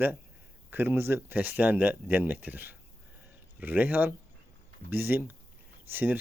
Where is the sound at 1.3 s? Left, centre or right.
Right.